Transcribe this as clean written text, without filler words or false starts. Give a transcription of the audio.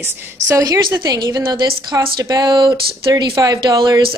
So here's the thing, even though this cost about $35,